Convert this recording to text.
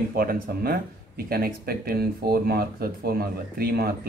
Important sum. We can expect in 4 marks, 4 mark, 3 mark.